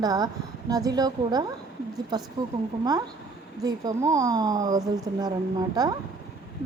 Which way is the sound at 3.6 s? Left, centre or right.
Centre.